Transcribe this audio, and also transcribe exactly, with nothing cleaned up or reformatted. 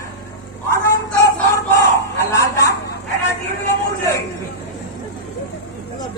ଅନନ୍ତ Surf. আর ଲାଲଟା? ଏଟା gym ଲମ୍ବୁଛେ।